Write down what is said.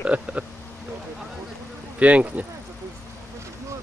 Pięknie.